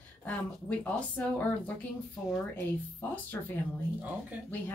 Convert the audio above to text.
We also are looking for a foster family. Oh, okay. We